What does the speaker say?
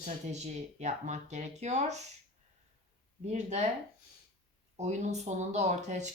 Strateji yapmak gerekiyor. Bir de oyunun sonunda ortaya